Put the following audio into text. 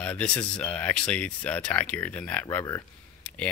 This is actually tackier than that rubber.